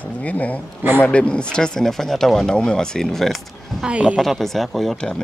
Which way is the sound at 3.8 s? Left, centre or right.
Centre.